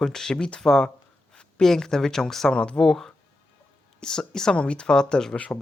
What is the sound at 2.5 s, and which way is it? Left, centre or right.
Speech, left.